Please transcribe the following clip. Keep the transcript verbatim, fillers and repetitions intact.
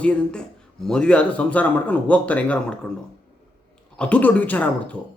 ಮದುವೆ ಆದರೂ ಸಂಸಾರ ಮಾಡ್ಕೊಂಡು ಹೋಗ್ತಾರೆ ಹೆಂಗಾರ ಮಾಡ್ಕೊಂಡು. ಅದು ದೊಡ್ಡ ವಿಚಾರ ಆಗ್ಬಿಡ್ತು.